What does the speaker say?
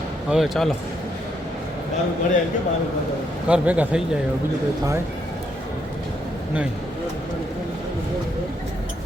હવે ચાલો ઘર ભેગા થઈ જાય, હવે બીજું કંઈ થાય નહીં.